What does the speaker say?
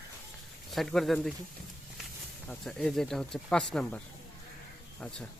Side করে দেন দেখি। আচ্ছা, এই যে এটা হচ্ছে 5 নাম্বার। আচ্ছা।